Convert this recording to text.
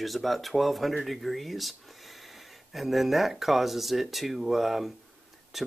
Is about 1200 degrees, and then that causes it to